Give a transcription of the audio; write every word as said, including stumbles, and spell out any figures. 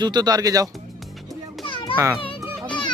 जूते उतार के जाओ। हाँ।